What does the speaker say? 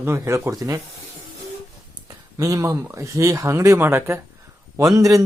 ಹೇಳ್ಕೊಡ್ತೀನಿ. ಮಿನಿಮಮ್ ಈ ಅಂಗಡಿ ಮಾಡೋಕ್ಕೆ 1ರಿಂದ